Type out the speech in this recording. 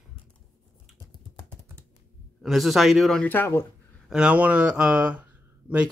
And this is how you do it on your tablet. And I want to make